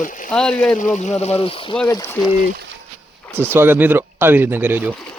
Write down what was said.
આરવીઆઈ બ્લોગ્સમાં તમારું સ્વાગત છે. તો સ્વાગત મિત્રો આવી રીતના કર્યો જો.